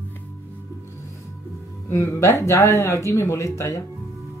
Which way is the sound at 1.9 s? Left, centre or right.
Left.